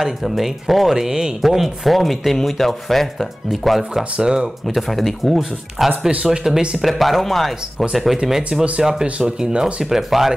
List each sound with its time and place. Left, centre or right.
0.0 s speech: centre
4.2 s speech: right
4.6 s speech: centre
5.9 s speech: right
6.8 s speech: centre; by 9.7 s right
9.8 s speech: centre